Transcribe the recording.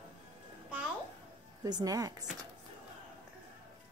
Who's next?